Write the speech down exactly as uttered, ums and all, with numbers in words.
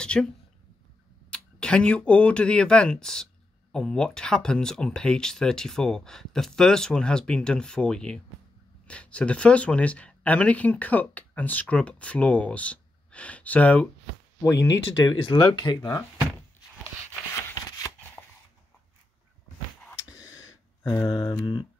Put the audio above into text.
Question. Can you order the events on what happens on page thirty-four? The first one has been done for you. So the first one is Emily can cook and scrub floors. So what you need to do is locate that. Um,